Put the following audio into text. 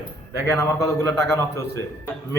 দেখেন আমার কতগুলো টাকা নষ্ট হচ্ছে।